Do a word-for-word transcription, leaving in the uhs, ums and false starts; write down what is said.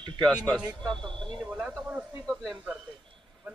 के आसपास। यूनिट का कंपनी ने बोला है तो अपन उसी को क्लेम करते हैं। अपन।